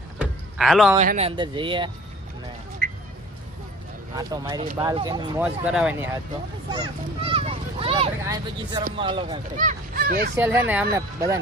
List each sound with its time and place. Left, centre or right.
0.2 s vehicle: centre
0.9 s speech: centre
2.8 s vehicle: right
4.1 s speech: centre
10.3 s speech: centre